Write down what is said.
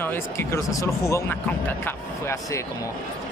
Vez que Cruz Azul jugó una CONCACAF fue hace como